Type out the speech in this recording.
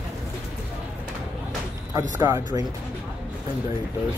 I just got a drink. I'm very thirsty.